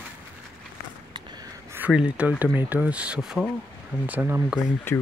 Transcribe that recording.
Three little tomatoes so far, and then I'm going to